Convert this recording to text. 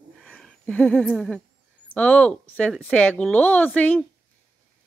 Oh, você é guloso, hein?